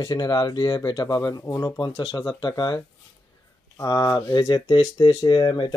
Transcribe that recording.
মেশিনের RDF, এটা পাবেন 49,000 টাকায়। আর এই যে 2323 AM, এটা।